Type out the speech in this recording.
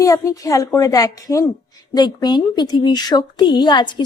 আপনি খেয়াল করে দেখেন, দেখবেন পৃথিবীর শক্তি আজকে।